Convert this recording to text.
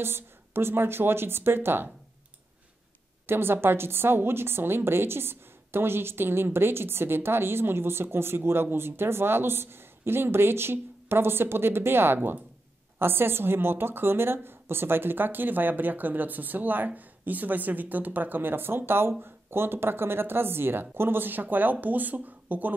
Para o smartwatch despertar. Temos a parte de saúde, que são lembretes. Então a gente tem lembrete de sedentarismo, onde você configura alguns intervalos, e lembrete para você poder beber água. Acesso remoto à câmera, você vai clicar aqui, ele vai abrir a câmera do seu celular. Isso vai servir tanto para a câmera frontal quanto para a câmera traseira. Quando você chacoalhar o pulso ou quando